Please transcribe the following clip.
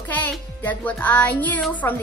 Okay, that's what I knew from the